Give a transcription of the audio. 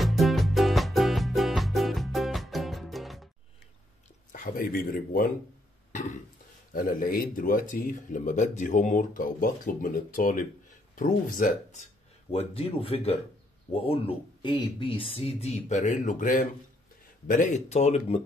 حبايبي prep 1، أنا لقيت دلوقتي لما بدي homework أو بطلب من الطالب prove that واديله figure وأقول له A B C D parallelogram، بلاقي الطالب.